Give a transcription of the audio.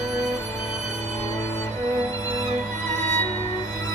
(no speech)